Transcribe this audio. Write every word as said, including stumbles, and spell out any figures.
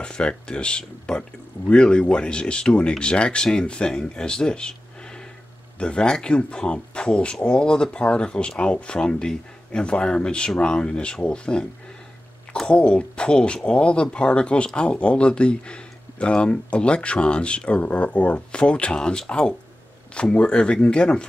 Affect this, but really what is it's doing the exact same thing as this. The vacuum pump pulls all of the particles out from the environment surrounding this whole thing. Cold pulls all the particles out, all of the um, electrons or, or, or photons out from wherever it can get them from.